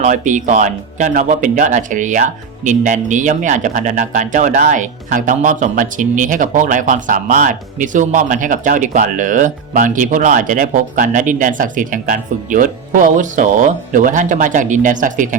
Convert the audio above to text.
500 ปีก่อน เจ้านับว่าเป็นยอดอัจฉริยะ ดินแดนนี้ย่อมไม่อาจจะพันธนาการเจ้าได้ หากต้องมอบสมบัติชิ้นนี้ให้กับพวกไร้ความสามารถ มิสู้มอบมันให้กับเจ้าดีกว่าเหรอ บางทีพวกเราอาจจะได้พบกันณดินแดนศักดิ์สิทธิ์แห่งการฝึกยุทธผู้อาวุโส หรือว่าท่านจะมาจากดินแดนศักดิ์สิทธิ์แห่ง